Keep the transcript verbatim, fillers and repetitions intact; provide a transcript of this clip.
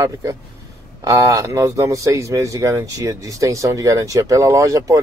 Fábrica. Ah, nós damos seis meses de garantia, de extensão de garantia pela loja, porém.